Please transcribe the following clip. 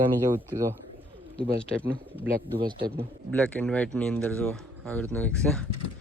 આની જેવું જ જો દુબાજ ટાઈપનું, બ્લેક દુબાજ ટાઈપનું, બ્લેક એન્ડ વ્હાઇટની અંદર જો આવી રીતનું કંઈક છે.